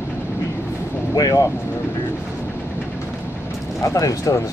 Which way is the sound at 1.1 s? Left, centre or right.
Left.